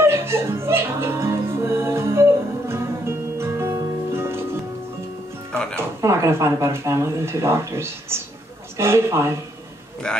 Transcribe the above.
Oh no. We're not going to find a better family than two doctors. It's going to be fine. Nah,